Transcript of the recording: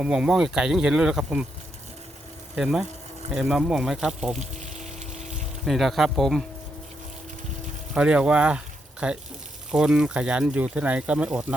ม่วงมองไกลๆยังเห็นเลยนะครับผม เห็นไหมเห็นมะม่วงไหมครับ ผม นี่แหละครับ ผม เขาเรียกว่า คนขยันอยู่ที่ไหนก็ไม่อดนะ